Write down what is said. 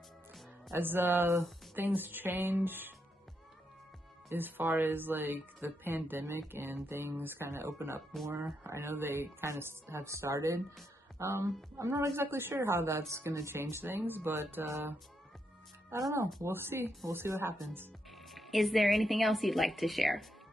As things change as far as like the pandemic and things kind of open up more, I know they kind of have started. I'm not exactly sure how that's going to change things, but I don't know. We'll see. We'll see what happens. Is there anything else you'd like to share?